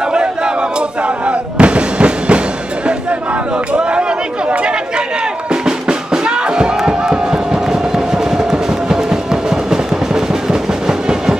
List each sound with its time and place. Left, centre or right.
0.0 s artillery fire: right
2.9 s a sound: right
4.5 s chatter: right
5.5 s music: centre